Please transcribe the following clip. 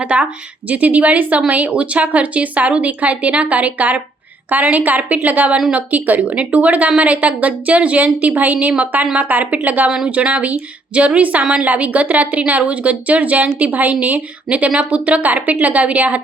હતા, જેથી દિવાળી સમયે ઓછા ખર્ચે સારું દેખાય તેના કારણે કાર્પેટ લગાવવાનું નક્કી કર્યું અને ટુવડ ગામમાં રહેતા ગજ્જર જયંતિભાઈને મકાનમાં કાર્પેટ લગાવવાનું જણાવી જરૂરી સામાન લાવી ગત રાત્રિના રોજ ગજ્જર જયંતિભાઈને અને તેમના પુત્ર કાર્પેટ લગાવી રહ્યા હતા.